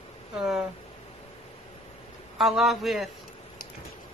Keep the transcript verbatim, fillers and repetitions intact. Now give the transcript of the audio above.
Uh, I love it.